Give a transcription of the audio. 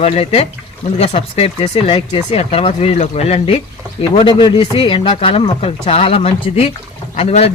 వాళ్ళైతే ముందుగా సబ్స్క్రైబ్ చేసి లైక్ చేసి ఆ తర్వాత వీడియోలోకి వెళ్ళండి. ఈ OWDC ఎండాకాలం మొక్కలకు చాలా మంచిది. అందువల్ల.